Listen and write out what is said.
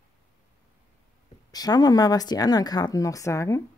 Schauen wir mal, was die anderen Karten noch sagen.